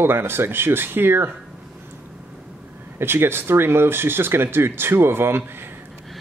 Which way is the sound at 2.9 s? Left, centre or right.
Right.